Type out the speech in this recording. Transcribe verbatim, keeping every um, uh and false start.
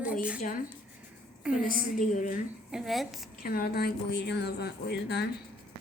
Boyayacağım. Böyle siz de görün. Evet. Kenardan boyayacağım o zaman, o yüzden.